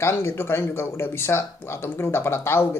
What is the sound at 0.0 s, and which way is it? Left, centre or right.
Speech, left.